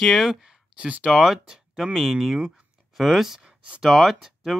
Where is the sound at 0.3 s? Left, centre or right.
Centre.